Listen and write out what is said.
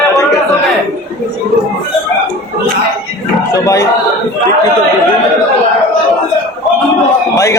সবাই বিক্রি করতেছে। ভাই।